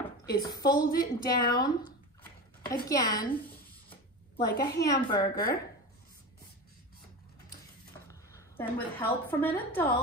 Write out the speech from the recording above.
is fold it down again like a hamburger. Then with help from an adult,